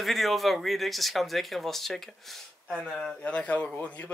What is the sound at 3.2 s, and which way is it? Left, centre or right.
Speech, centre.